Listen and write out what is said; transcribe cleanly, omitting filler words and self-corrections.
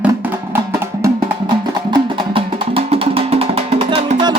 उचल उचल.